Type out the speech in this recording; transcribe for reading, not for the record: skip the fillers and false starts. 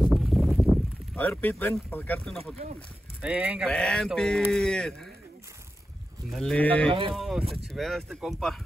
A ver, Pete, ven, para sacarte una foto. Venga, ven, Pete. Dale. No, se chivea este compa.